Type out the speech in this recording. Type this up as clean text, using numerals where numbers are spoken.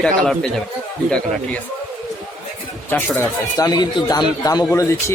দুইটা কালার পেয়ে যাবেন, দুইটা কালার, ঠিক আছে। 400 টাকা প্রাইস। তো আমি কিন্তু দামও বলে দিচ্ছি।